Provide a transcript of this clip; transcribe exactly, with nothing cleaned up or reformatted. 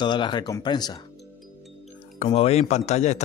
Todas las recompensas. Como veis en pantalla, esta